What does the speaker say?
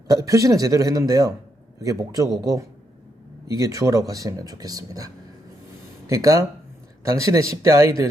표시는 제대로 했는데요. 이게 목적어고 이게 주어라고 하시면 좋겠습니다. 그러니까 당신의 10대 아이들.